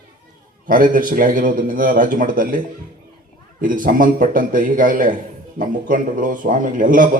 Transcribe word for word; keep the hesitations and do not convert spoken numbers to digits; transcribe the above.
ಕಾರ್ಯದರ್ಶಿಗಳಾಗಿರೋದ್ರಿಂದ ರಾಜ್ಯ ಮಟ್ಟದಲ್ಲಿ ಇದಕ್ಕೆ ಸಂಬಂಧಪಟ್ಟಂತೆ ಈಗಾಗಲೇ ನಮ್ಮ ಮುಖಂಡರುಗಳು, ಸ್ವಾಮಿಗಳೆಲ್ಲ ಬಂದು.